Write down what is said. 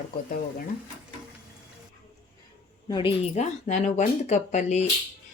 ಮಾಡ್ಕೋತಾ ಹೋಗೋಣ. ನೋಡಿ, ಈಗ ನಾನು ಒಂದು ಕಪ್ಪಲ್ಲಿ.